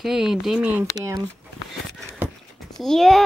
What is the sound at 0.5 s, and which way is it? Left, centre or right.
Speech, right.